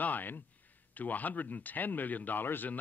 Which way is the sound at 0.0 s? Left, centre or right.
Left.